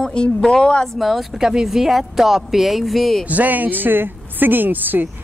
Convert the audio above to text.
Em boas mãos, porque a Vivi é top, hein, Vi? Gente, seguinte.